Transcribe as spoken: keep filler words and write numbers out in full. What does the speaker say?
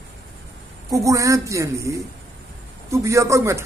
ကိုကိုယ်တိုင်ကပြင်လေသူဘီယာသောက်မဲ့။